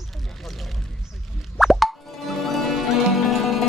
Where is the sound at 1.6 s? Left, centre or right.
Centre.